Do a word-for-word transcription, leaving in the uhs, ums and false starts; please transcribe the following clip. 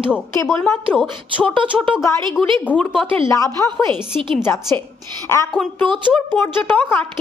কেবলমাত্র ছোট ছোট গাড়িগুলি ঘুরপথে লাভা হয়ে সিকিম যাচ্ছে। এখন প্রচুর পর্যটক আটকে।